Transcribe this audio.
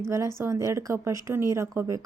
ಇದ್ವಲ್ಲ, so ಒಂದು 2 ಕಪ್ಪಷ್ಟು ನೀರು ಹಾಕ್ಕೋಬೇಕು.